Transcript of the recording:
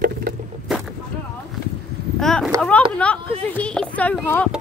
I'd rather not because the heat is so hot.